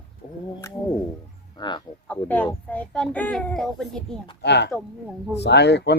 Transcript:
โอ้ 56 เอาแป้งใส่ แฟนเพิ่นเฮ็ด เจ้าเพิ่นเฮ็ดอีหยัง จมอีหยัง สายคน